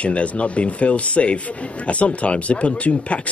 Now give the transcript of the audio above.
Has not been fail-safe, as sometimes the pontoon packs.